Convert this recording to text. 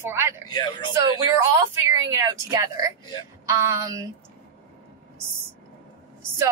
Either. Yeah, we were all figuring it out together. Yeah. So.